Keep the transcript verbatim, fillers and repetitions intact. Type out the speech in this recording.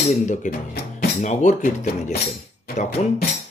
বৃন্দকে নিয়ে নগর কীর্তনে যেতেন, তখন।